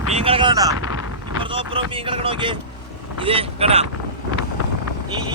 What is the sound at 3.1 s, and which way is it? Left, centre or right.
Speech, centre.